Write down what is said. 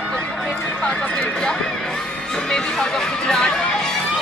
Part of India. You may be heard of Gujarat.